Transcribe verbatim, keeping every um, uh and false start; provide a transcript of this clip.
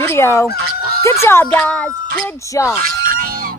Video. Good job, guys. Good job.